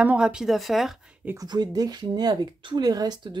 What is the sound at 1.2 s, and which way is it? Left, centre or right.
Speech, right.